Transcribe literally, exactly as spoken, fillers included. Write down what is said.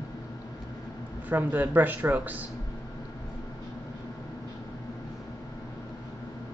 from the brush strokes.